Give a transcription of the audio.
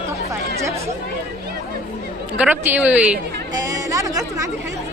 تحفة الجبشي. جربتي إيه وإيه؟ لا، أنا جربت من عندك حاجات.